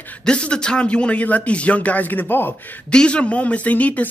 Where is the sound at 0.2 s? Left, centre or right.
Centre; by 2.5 s left.